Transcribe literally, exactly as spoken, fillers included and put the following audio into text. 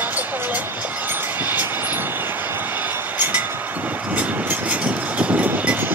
(no speech)